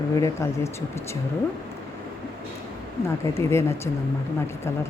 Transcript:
Video call చేసి చూపించారు. నాకైతే ఇదే నచ్చిందనమాట. నాకు ఈ కలర్.